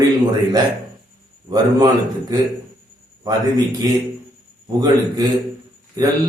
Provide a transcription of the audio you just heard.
தொழில் முறையில் வருமானத்துக்கு, பதவிக்கு, புகழுக்கு இதெல்லாம்.